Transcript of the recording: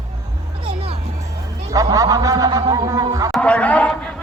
ครับขอมาแล้วนะครับผมครับไปครับ